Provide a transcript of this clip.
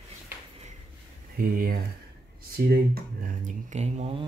Thì CD là những cái món.